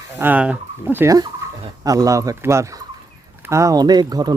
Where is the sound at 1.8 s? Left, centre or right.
Right.